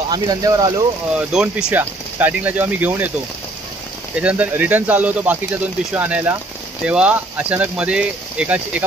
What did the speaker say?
आम्ही धंद्यावर आलो, दोन पिशव्या स्टार्टिंगला जेव्हा मी घेऊन येतो, त्याच्यानंतर रिटर्न चाललो होतो बाकीच्या दोन पिशव्या आणायला, तेव्हा अचानक मध्ये एका एका.